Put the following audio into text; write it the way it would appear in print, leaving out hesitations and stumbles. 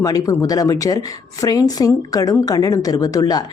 மணிப்பூர் முதலமைச்சர் பிரேன் சிங் கடும் கண்டனம் தெரிவித்துள்ளார்.